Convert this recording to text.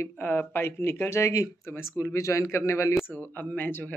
Pipe निकल जाएगी तो मैं स्कूल भी ज्वाइन करने वाली हूँ। सो अब मैं जो है।